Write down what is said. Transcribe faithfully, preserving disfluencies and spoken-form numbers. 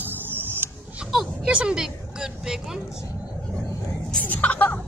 Oh, here's some big, good big ones. Stop.